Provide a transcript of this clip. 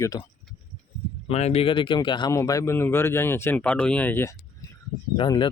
ગયો તો મને બીક હતી, કેમ કે હામો ભાઈબંધનું ઘર જ અહીંયા છે ને પાડો અહીંયા છે. ધન લેતો.